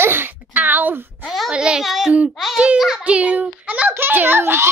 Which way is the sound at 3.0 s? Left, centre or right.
Right.